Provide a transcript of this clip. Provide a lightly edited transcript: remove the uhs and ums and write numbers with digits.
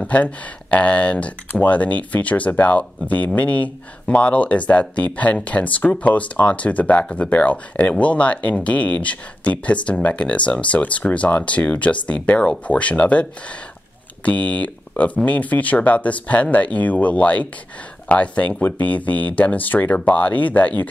Pen, and one of the neat features about the mini model is that the pen can screw post onto the back of the barrel, and it will not engage the piston mechanism, so it screws onto just the barrel portion of it. The main feature about this pen that you will like, I think, would be the demonstrator body that you